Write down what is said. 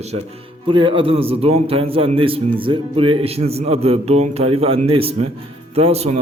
Buraya adınızı, doğum tarihinizi, anne isminizi, buraya eşinizin adı, doğum tarihi ve anne ismi. Daha sonra